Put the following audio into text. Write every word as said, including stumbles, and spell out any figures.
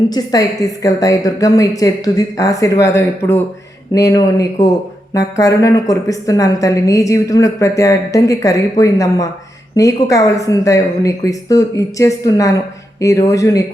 మంచి స్థాయికి తీసుకెళ్తాయి. దుర్గమ్మ ఇచ్చే తుది ఆశీర్వాదం ఇప్పుడు నేను నీకు నా కరుణను కురిపిస్తున్నాను తల్లి. నీ జీవితంలో ప్రతి అడ్డంకి కరిగిపోయిందమ్మా. నీకు కావలసిన నీకు ఇస్తూ ఇచ్చేస్తున్నాను. ఈరోజు నీకు.